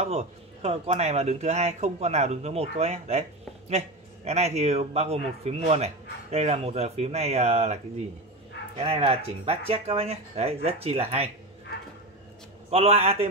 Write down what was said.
Rồi. Con này mà đứng thứ hai, không con nào đứng thứ một các bác nhé. Đấy. Đây, cái này thì bao gồm một phím nguồn này. Đây là một phím này là cái gì nhỉ? Cái này là chỉnh bass check các bác nhé. Đấy, rất chi là hay. Con loa AT.